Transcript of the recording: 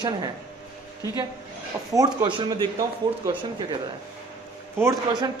है, ठीक है। और फोर्थ क्वेश्चन में देखता हूँ, फोर्थ क्वेश्चन क्या कहता है। Fourth question.